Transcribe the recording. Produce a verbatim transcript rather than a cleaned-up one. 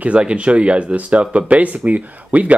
Because I can show you guys this stuff, but basically we've got